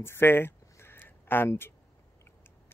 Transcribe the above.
Fear, and